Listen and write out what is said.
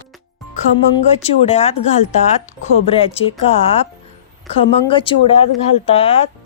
खमंग चिवड्यात घालतात खोबऱ्याचे काप, खमंग चिवड्यात घालतात.